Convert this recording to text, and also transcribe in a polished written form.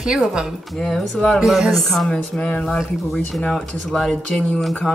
Few of them. Yeah, it was a lot of love in the comments, man. A lot of people reaching out, just a lot of genuine comments.